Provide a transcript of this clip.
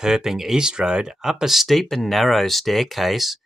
Herping East Road up a steep and narrow staircase